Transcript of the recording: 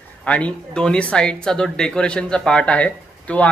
आणि दोन्ही साईडचा जो डेकोरेशनचा पार्ट आहे तो.